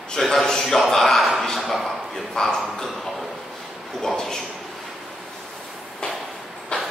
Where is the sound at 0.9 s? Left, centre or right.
Centre.